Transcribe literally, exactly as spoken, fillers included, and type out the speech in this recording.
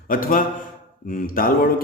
અથવા તાલવાળો.